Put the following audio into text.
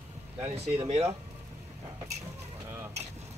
Now you see the meter? Yeah.